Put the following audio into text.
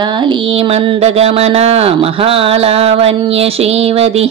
मन्दगमना महालावण्यशीवधि।